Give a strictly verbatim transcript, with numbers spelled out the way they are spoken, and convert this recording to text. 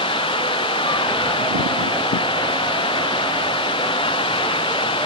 (no speech)